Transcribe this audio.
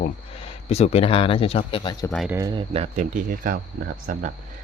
ผม ไปสู่เป็นทางนะฉันชอบแก้ไว้จดไว้เด้อนะครับเต็มที่ให้เข้านะครับสำหรับ